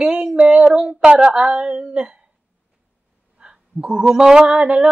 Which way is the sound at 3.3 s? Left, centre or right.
Centre.